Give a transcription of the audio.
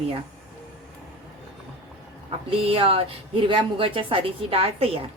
आपली हिरव्या मुगाच्या सालीची डाळ तयार.